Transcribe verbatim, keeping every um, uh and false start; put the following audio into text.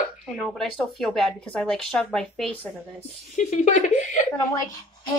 I know, but I still feel bad because I like shoved my face into this. And I'm like, hey.